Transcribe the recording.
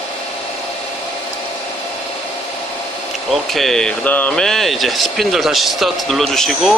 오케이. 그 다음에 이제 스핀들 다시 스타트 눌러주시고.